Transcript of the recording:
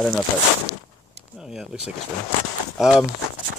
I don't know if that's... Oh yeah, it looks like it's ready.